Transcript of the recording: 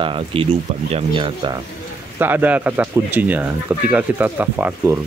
Kehidupan yang nyata. Tak ada kata kuncinya ketika kita tafakur.